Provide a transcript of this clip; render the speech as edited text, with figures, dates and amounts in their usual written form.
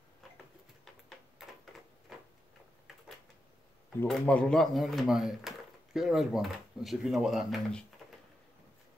You got all muddled up now, haven't you, mate? Get a red one. Let's see if you know what that means.